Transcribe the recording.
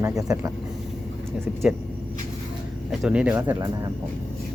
น่าจะเสร็จละ เหลือ17ไอตัวนี้เดี๋ยวก็เสร็จแล้วนะครับผม